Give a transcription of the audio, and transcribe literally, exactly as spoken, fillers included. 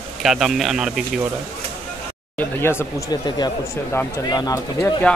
क्या दाम में अनार बिक्री हो रहा है। ये भैया से पूछ लेते हैं क्या कुछ दाम चल रहा है अनार का। भैया क्या?